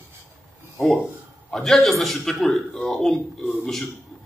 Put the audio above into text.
Вот. А дядя, значит, такой, он, значит,